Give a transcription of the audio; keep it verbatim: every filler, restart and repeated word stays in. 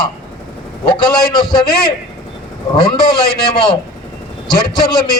ఒక లైన్ వస్తుంది, రెండో లైన్ ఏమో జడ్చర్ల మీద.